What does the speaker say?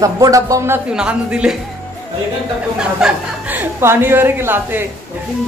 सब्बो डब्बा में ना शिवनाथ नदी ले पानी भरे के लाते।